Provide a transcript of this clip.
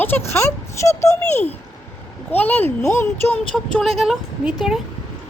আচ্ছা খাচ্ছ তুমি? গলার নোম চোম সব চলে গেল ভিতরে।